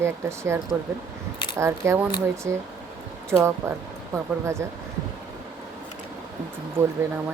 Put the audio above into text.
একটা শেয়ার করবেন। আর কেমন হয়েছে চপ আর পাঁপড় ভাজা বলবেন আমায়।